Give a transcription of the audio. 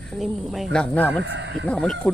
อันนี้หมูไหม น้ำมันขุ่น